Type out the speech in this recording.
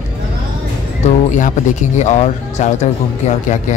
तो यहाँ पर देखेंगे और चारों तरफ घूम के और क्या क्या।